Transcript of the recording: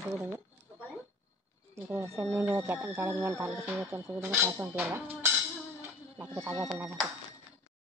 Subidenge. Hingke se main road chat chare ngen tal se ken subidenge 5 ampere ba. Laki charger chalna.